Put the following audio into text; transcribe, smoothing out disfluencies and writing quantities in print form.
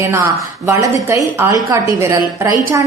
ஏன்னா வலது கை ஆள்காட்டி விரல், ரைட் ஹேண்ட்.